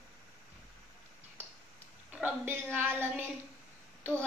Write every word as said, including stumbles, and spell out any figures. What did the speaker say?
Rabbil alamin. Tuhan.